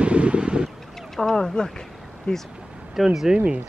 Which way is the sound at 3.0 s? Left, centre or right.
Centre.